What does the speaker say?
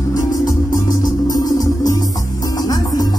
Nancy.